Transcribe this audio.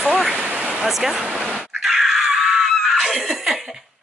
4. Let's go.